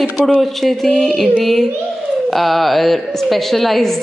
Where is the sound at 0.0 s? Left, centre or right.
Centre.